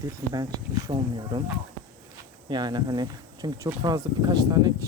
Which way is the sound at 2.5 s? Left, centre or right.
Centre.